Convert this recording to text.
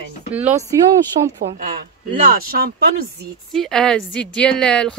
Lotion، shampoing. لا، شامبان والزيت. الزيت ديال.